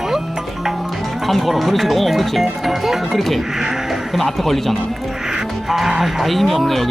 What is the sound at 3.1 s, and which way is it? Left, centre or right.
Speech, centre.